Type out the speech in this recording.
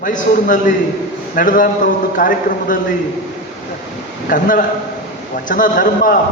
ಮೈಸೂರಿನಲ್ಲಿ ನಡೆದಂಥ ಒಂದು ಕಾರ್ಯಕ್ರಮದಲ್ಲಿ ಕನ್ನಡ ವಚನ ಧರ್ಮ.